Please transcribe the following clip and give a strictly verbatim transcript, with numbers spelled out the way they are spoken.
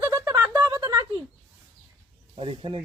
ধরতে বাধ্য হবো তো নাকি? আর এখানে।